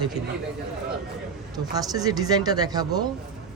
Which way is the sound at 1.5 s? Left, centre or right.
Centre.